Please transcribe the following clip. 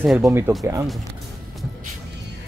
Es el vómito que ando.